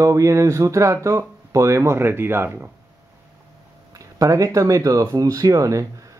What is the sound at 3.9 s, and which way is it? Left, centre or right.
Speech, right.